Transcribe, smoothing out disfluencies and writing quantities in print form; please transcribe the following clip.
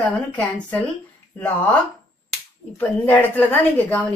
7 cancel, log. இப்போ இந்த இடத்துல தான் நீங்க கவனி.